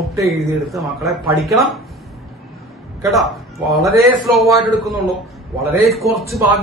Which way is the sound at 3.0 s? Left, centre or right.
Centre.